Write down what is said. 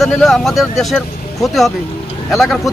নিলে আমাদের দেশের ক্ষতি হবে, এলাকার ক্ষতি।